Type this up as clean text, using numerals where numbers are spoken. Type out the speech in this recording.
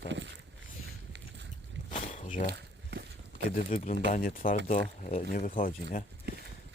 Że kiedy wyglądanie twardo nie wychodzi, nie?